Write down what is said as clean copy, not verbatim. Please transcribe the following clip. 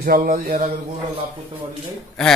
ইনশাআল্লাহ এর আগে গরু লাভ করতে পারি নাই। হ্যাঁ।